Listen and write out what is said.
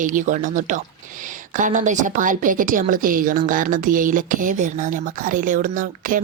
കഴുകി കൊണ്ടുവന്നു കേട്ടോ. കാരണം എന്താ വെച്ചാൽ പാൽ പാക്കറ്റ് നമ്മൾ കഴുകണം. കാരണം ഇത് എയിലൊക്കെ വരണം നമുക്കറിയില്ല, എവിടെ നിന്നൊക്കെയാണ്.